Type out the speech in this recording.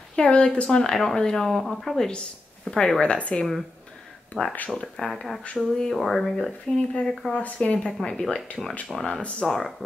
Yeah, I really like this one. I don't really know. I could probably wear that same black shoulder bag actually, or maybe like fanny pack across. Fanny pack might be like too much going on. This is all